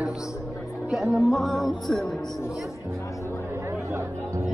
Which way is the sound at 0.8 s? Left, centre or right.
Centre.